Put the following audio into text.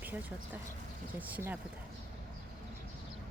피워줬다. 이제 지나보다.